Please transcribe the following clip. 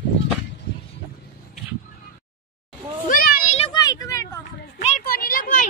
गुलाल नहीं लगवाई तू मेरे को नहीं लगवाई।